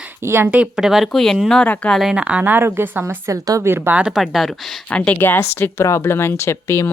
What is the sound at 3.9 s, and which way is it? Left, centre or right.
Speech, centre.